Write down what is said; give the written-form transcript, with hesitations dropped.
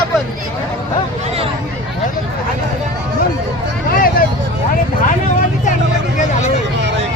आपण.